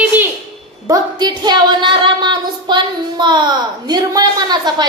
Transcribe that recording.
बी भक्ती ठेवणारा माणूस पण निर्मळ मनाचा पाहिजे.